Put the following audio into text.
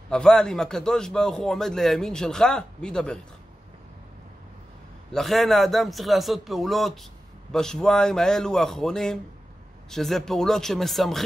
אבל אם הקדוש ברוך הוא עומד לימין שלך, מי ידבר איתך? לכן האדם צריך לעשות פעולות בשבועיים האלו האחרונים, שזה פעולות שמשמחים.